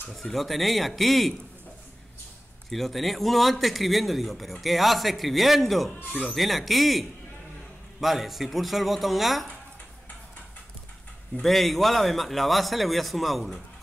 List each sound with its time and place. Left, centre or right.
0.1 s speech: centre
2.7 s speech: centre
11.4 s speech: centre